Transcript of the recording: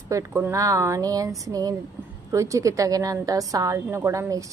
పెట్టుకున్న ఆనియన్స్ని, రుచికి తగినంత సాల్ట్ను కూడా మిక్స్.